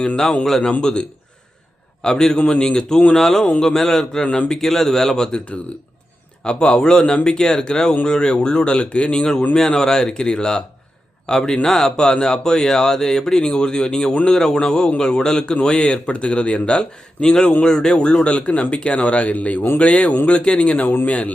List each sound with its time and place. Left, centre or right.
0.4 s speech: centre
0.8 s a man's voice: centre
3.2 s speech: centre
6.4 s speech: left
9.6 s speech: centre; by 21.3 s left